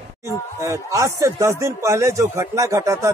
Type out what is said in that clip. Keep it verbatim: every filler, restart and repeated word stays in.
आज से दस दिन पहले जो घटना घटा था।